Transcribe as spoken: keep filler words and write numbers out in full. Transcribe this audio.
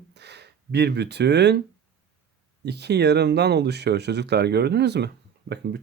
Bir bütün iki yarımdan oluşuyor çocuklar, gördünüz mü? Bakın.